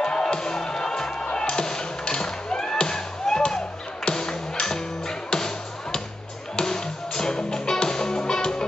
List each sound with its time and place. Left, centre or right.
0.0 s music: left